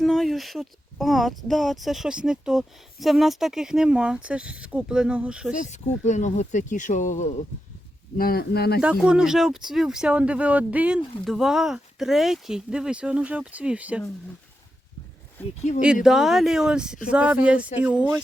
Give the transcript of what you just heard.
Знаю, що. А, да, це щось не то. Це в нас таких нема. Це ж з купленого щось. Це з купленого, це ті, що на насіння. Так он уже обцвівся, он диви, один, два, третій. Дивись, он уже обцвівся. Ага. Які вони І далі ось Що писалося зав'язь, і ось.